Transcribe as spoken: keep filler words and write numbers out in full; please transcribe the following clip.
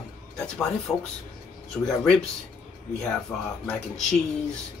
That's about it, folks. So we got ribs, we have uh, mac and cheese.